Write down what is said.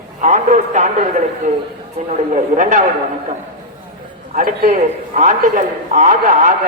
ஆன்றோர் சான்றோர்களுக்கு என்னுடைய இரண்டாவது வணக்கம். அடுத்து ஆண்டுகள் ஆக ஆக.